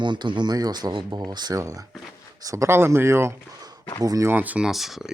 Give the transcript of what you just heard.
Ремонту, ну ми його, слава Богу, осилили. Собрали ми його, був нюанс у нас.